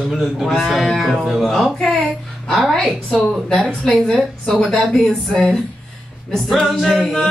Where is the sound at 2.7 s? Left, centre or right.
Centre.